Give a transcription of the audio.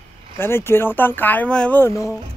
Cái này chuyển ọc tang cai mai vơ nó.